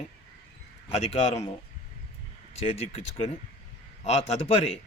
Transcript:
అధికారము చేజిక్కించుకొని ఆ తదుపరి.